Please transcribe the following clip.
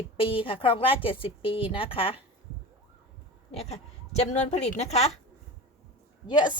ปีค่ะ ครองราชย์70 ปีนะคะ เนี่ยค่ะจำนวนผลิตนะคะ เยอะ